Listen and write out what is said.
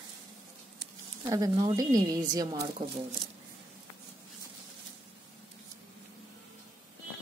ಅದನ್ನು ನೋಡಿ ನೀವು ಈಸಿಯಾಗಿ ಮಾಡ್ಕೋಬೋದು.